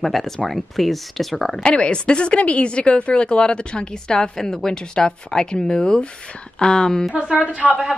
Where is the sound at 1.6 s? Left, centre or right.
Left.